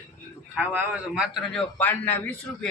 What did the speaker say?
તો ખાવા આવે તો માત્ર જો પાનના 20 રૂપિયા.